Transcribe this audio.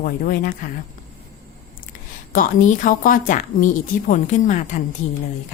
ด้วยนะคะ เกาะนี้เขาก็จะมีอิทธิพลขึ้นมาทันทีเลยค่ะ